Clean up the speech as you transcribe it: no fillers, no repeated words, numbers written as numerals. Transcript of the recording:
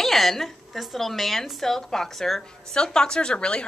And this little man silk boxer. Silk boxers are really hard.